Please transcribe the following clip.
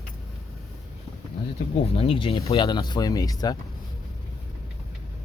No to gówno, nigdzie nie pojadę na swoje miejsce.